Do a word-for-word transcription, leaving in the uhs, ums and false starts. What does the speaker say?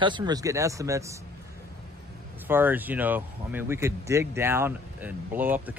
Customers getting estimates as far as, you know, I mean, we could dig down and blow up the